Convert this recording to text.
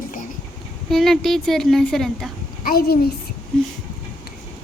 ನಿನ್ನ ಟೀಚರ್ನ ಹೆಸರೆಂತ? ಐದು ಮಿಸ್.